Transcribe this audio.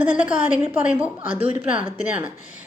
നല്ല കാര്യങ്ങൾ പറയുമ്പോൾ അതൊരു പ്രാർത്ഥനയാണ്.